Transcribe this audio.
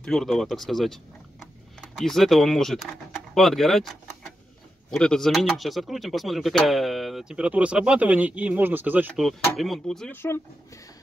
Твердого, так сказать. Из этого он может подгорать. Вот этот заменим. Сейчас открутим, посмотрим, какая температура срабатывания. И можно сказать, что ремонт будет завершен.